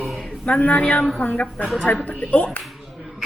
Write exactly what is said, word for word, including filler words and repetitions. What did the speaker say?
만나면 반갑다고 잘 부탁드. 어?